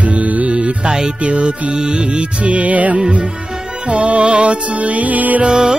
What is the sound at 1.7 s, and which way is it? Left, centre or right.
Music, right.